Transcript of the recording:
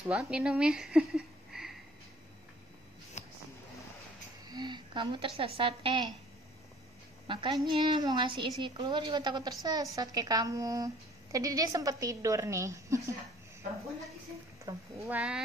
Banget minumnya. Kamu tersesat eh. Makanya mau ngasih isi keluar juga takut tersesat kayak kamu. Tadi dia sempat tidur nih. Perempuan lagi sih. Perempuan.